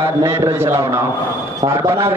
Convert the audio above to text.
Net रे चलावना। और बना।